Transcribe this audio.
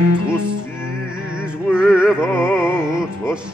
To seize without a